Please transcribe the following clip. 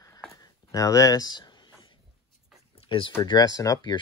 Now this is for dressing up your